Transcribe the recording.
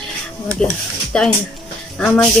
Amagi, tayo na. Amagi.